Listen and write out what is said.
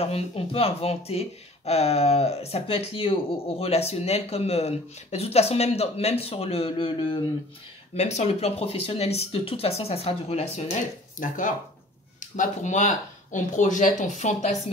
On peut inventer, ça peut être lié au relationnel comme de toute façon, même sur le plan professionnel, ici, de toute façon, ça sera du relationnel, d'accord? Moi, pour moi, on projette, on fantasme.